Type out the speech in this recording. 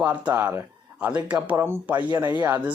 பார்த்தார். அதுக்கப்புறம் பையனை அது.